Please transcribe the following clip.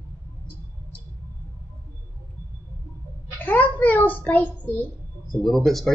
Kind of a little spicy. It's a little bit spicy.